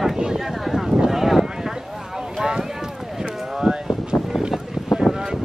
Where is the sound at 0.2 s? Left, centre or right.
Right.